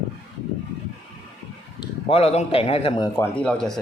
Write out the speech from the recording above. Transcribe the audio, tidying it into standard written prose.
เพราะเราต้องแต่งให้เสมอก่อนที่เราจะเส